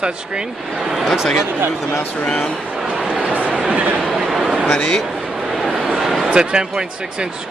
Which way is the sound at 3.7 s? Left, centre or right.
Right.